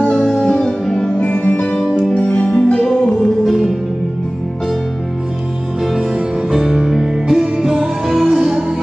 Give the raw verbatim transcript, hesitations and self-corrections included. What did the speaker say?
Whoa. Goodbye.